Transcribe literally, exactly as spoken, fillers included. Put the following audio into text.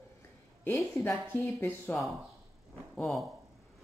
Esse daqui, pessoal, ó.